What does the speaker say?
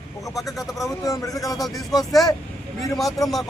ఒక పక్క గత ప్రభుత్వం మెడికల్ కళాశాల తీసుకొస్తే మీరు మాత్రం మాకు.